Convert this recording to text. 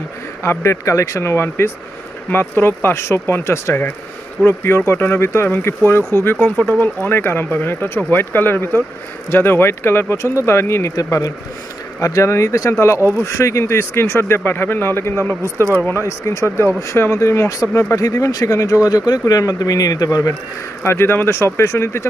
Update কালেকশনের one piece মাত্র 550 টাকায়, পুরো পিওর কটনের ভিতর এবং কি পরে খুবই কমফোর্টেবল, অনেক আরাম পাবেন। এটা হচ্ছে হোয়াইট কালারের ভিতর, যাদের হোয়াইট কালার পছন্দ তারা নিয়ে নিতে পারেন। আর যারা নিতে চান তাহলে অবশ্যই কিন্তু স্ক্রিনশট দিয়ে পাঠাবেন, নাহলে কিন্তু আমরা বুঝতে পারবো না। স্ক্রিনশট দিয়ে অবশ্যই আমাদের এই হোয়াটসঅ্যাপ নাম্বার পাঠিয়ে দিবেন, সেখানে যোগাযোগ করে কুরিয়ার মাধ্যমে নিয়ে নিতে পারবেন। আর যদি আমাদের শপে এসে নিতে চান।